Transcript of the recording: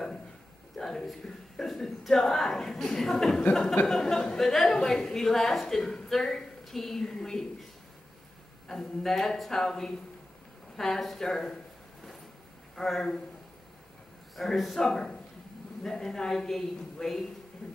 I thought I was going to die. But anyway, we lasted 13 weeks. And that's how we passed our summer. And I gained weight and